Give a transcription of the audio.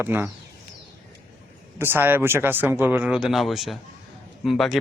না, একটু ছায়া বসে কাজকাম করবেন, রোদে না বসে। বাকি।